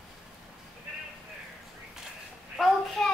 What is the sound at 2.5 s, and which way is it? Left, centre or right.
Speech, centre.